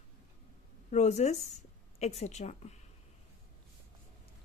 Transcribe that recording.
roses, etc.